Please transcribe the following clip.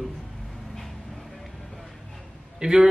If you're